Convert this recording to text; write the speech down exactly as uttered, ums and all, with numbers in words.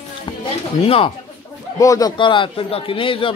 Na, boldog karácsonyt, aki nézi a